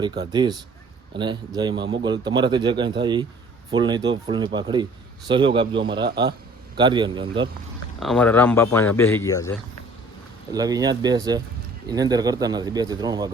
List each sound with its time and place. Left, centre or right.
0.0 s speech: centre
7.9 s speech: centre
10.5 s speech: centre